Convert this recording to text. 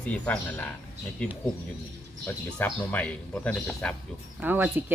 ซี่ฟังนั่นล่ะแม่พิมพ์คุ้มอยู่นี่ว่าสิไปซับหน่อไม้บ่ทันได้ไปซับอยู่ เอาว่าสิแก